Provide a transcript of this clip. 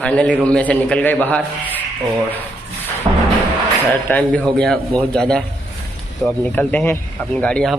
Finally room में से निकल गए बाहर और शायद टाइम भी हो गया बहुत ज़्यादा, तो अब निकलते हैं। अपनी गाड़ी यहाँ।